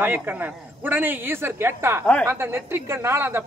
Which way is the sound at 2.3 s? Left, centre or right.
Right.